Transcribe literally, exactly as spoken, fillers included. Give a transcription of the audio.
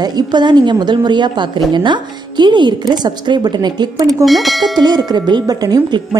இப்போதான் நீங்கள் முதல் முறையாக பார்க்குறீங்கன்னா கீழே இருக்கிற சப்ஸ்கிரைப் பட்டனை கிளிக் பண்ணிக்கோங்க. பக்கத்திலே இருக்கிற பெல் பட்டனையும் கிளிக் பண்ணி.